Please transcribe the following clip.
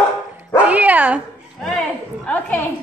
Yeah. Okay.